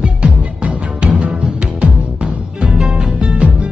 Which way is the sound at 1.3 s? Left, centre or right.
Right.